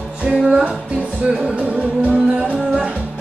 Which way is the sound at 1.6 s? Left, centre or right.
Right.